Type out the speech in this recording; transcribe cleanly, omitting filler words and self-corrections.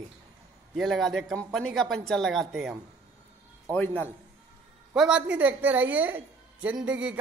ये लगा दे, कंपनी का पंचर लगाते हैं हम, ओरिजिनल। कोई बात नहीं, देखते रहिए जिंदगी का।